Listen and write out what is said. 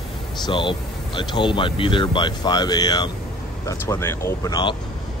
So I told them I'd be there by 5 a.m. That's when they open up.